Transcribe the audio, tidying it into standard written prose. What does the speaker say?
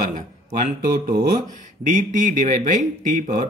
பாருங்க, 1 to 2 dt divide by t power.